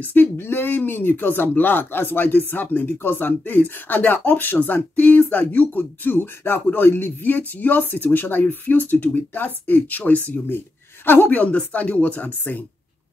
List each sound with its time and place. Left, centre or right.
0.0 s speech: left